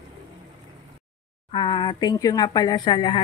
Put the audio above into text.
Thank you nga pala sa lahat.